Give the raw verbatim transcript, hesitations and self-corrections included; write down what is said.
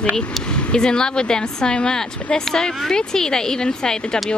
He's in love with them so much, but they're so pretty. They even say the W.